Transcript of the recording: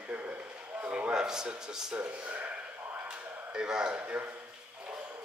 Pivot. To the left, sit to sit. Hey, Violet, heel.